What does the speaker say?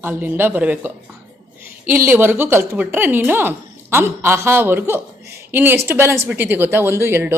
ಅಲ್ಲಿಂದ ಬರಬೇಕು. ಇಲ್ಲಿವರೆಗೂ ಕಲ್ತ್ಬಿಟ್ರೆ ನೀನು ಅಂ ಅಹಾವರೆಗೂ. ಇನ್ನು ಎಷ್ಟು ಬ್ಯಾಲೆನ್ಸ್ ಬಿಟ್ಟಿದ್ದೆ ಗೊತ್ತಾ? ಒಂದು, ಎರಡು.